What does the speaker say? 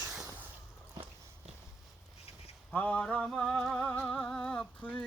바람아.